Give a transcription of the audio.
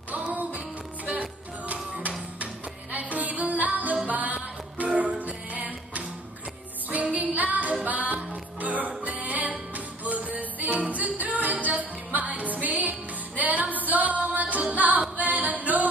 All becomes very long when I hear the lullaby of birdland, crazy swinging lullaby of birdland. All the thing to do, it just reminds me that I'm so much in love and I know.